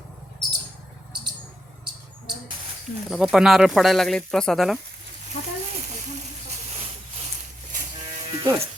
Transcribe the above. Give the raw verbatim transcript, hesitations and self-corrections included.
चला, बाप्पा नारळ फोडायला लागलेत प्रसादाला.